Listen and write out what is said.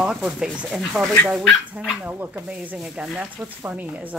Awkward face, and probably by week 10 they'll look amazing again. That's what's funny is